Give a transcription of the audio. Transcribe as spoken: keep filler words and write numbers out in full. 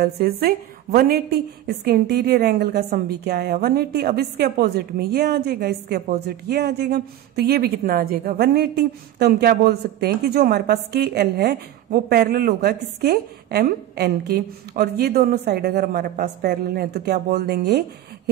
Is one eighty. इसके interior angle का सम भी क्या आया? One eighty. अब इसके अपोजिट में ये आ जाएगा, इसके अपोजिट ये आ जाएगा, तो ये भी कितना आ जाएगा? One eighty. तो हम क्या बोल सकते हैं कि जो हमारे पास के एल है वो पैरेलल होगा किसके? एम एन के। और ये दोनों साइड अगर हमारे पास पैरेलल है तो क्या बोल देंगे?